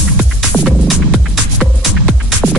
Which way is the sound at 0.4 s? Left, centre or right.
Centre.